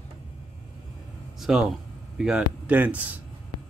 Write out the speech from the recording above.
So we got dents.